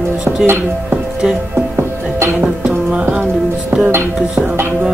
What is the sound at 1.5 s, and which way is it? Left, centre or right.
Music, right.